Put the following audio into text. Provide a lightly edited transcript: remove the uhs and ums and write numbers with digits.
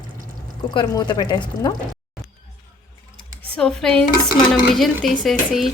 Cooker మూత పెట్టేసుకుందాం. So friends, మనం విజిల్ తీసేసి